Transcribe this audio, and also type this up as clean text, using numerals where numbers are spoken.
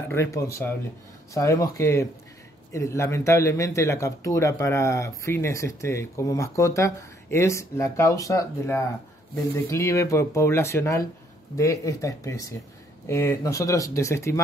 Responsable. Sabemos que lamentablemente la captura para fines como mascota es la causa del declive poblacional de esta especie. Nosotros desestimamos.